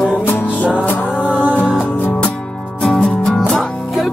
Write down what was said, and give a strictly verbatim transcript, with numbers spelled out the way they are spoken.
Comincia. Ma che